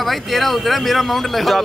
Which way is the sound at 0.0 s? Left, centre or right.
Centre.